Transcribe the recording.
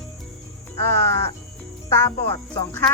ตาบอดสองข้าง